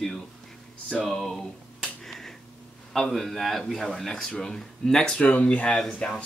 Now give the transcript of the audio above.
Do. So other than that, we have our next room. Next room we have is downstairs.